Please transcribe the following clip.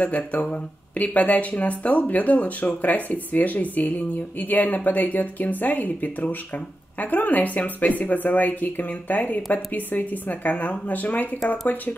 Готово. При подаче на стол блюдо лучше украсить свежей зеленью. Идеально подойдет кинза или петрушка. Огромное всем спасибо за лайки и комментарии. Подписывайтесь на канал, нажимайте колокольчик.